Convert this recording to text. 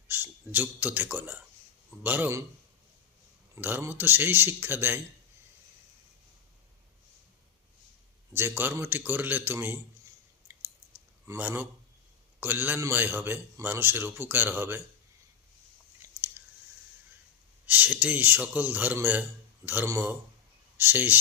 যুক্ত থেকো না। বরং ধর্ম তো সেই শিক্ষা দেয় যে কর্মটি করলে তুমি মানব কল্যাণময় হবে, মানুষের উপকার হবে, সেটাই সকল ধর্ম সেই।